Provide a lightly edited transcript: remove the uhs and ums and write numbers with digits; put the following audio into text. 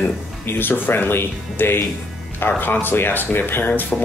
User-friendly. They are constantly asking their parents for